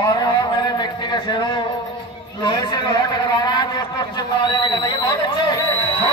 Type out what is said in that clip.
और मेरे मिट्टी के शेरों, लोहे से लोहा टकरा रहा है दोस्तों, चिंगारी निकल रही है, बहुत अच्छे।